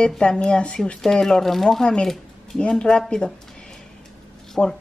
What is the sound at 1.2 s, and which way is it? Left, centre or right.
A woman's voice, centre.